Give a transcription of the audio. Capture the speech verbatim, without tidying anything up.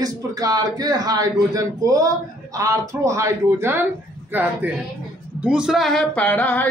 इस प्रकार के हाइड्रोजन को आर्थ्रो हाइड्रोजन कहते हैं। दूसरा है पैरा।